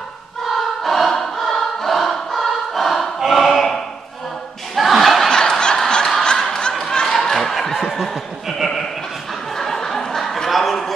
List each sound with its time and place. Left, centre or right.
0.5 s choir: centre
3.2 s choir: centre
4.7 s snicker: centre
5.3 s snicker: centre
6.8 s a sound: centre
9.6 s a sound: centre